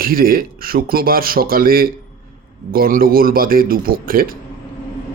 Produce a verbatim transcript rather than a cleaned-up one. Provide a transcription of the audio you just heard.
ঘিরে শুক্রবার সকালে গণ্ডগোল বাধে দুপক্ষের।